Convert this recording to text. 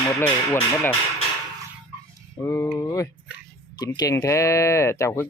หมดเลย อ้วนหมดแล้ว โอ้ย กินเก่งแท้ เจ้าคือ